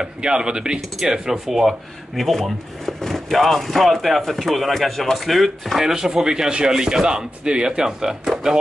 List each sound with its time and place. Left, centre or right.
0.0 s speech: right
2.1 s speech: centre